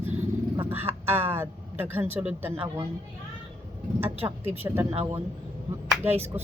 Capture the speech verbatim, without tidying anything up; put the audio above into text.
Makaha ah, daghan sulod tan-awon. Attractive siya tan-awon. Guys.